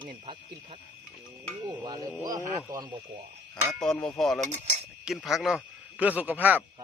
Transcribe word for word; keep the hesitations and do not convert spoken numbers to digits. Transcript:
เน้นผักกินผักโอ้ว่าเลยว่าหาตอนบ่พอ หาตอนบ่พอแล้วกินผักเนาะเพื่อสุขภาพ